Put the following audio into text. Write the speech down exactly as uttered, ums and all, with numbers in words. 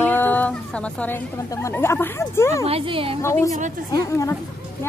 Selamat sore teman-teman. Enggak apa aja. Apa aja ya, yang penting nyerocos ya. Mm, nyerocos. Ini.